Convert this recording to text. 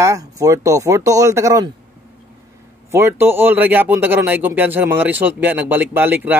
4-2. 4-2 all ta karon. 4-2 all ra gyapon ta karon ay kumpiyansa mga result biya nagbalik-balik ra.